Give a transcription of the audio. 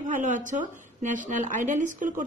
ভালো আছো। National ideal school.